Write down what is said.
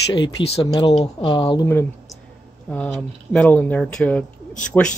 A piece of metal, aluminum metal in there to squish.